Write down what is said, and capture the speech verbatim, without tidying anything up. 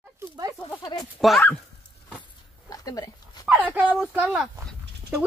Tu beso, vas a ver. Pa Hombre. Para acá a buscarla.